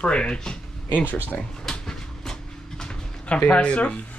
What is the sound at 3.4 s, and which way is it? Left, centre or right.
Speech, left.